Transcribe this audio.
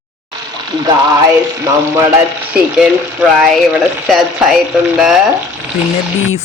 Guys, നമ്മുടെ chicken fry ഇവിടെ set ആയിട്ടുണ്ട്. പിന്നെ ബീഫ്.